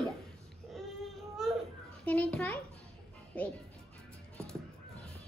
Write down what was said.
Can I try? Wait.